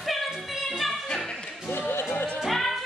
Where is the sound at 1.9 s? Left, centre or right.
Left.